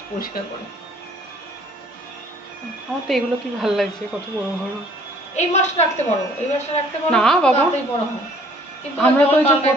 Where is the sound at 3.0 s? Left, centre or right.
Centre.